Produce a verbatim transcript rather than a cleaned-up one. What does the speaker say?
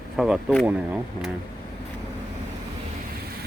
차가 또 오네요. 예.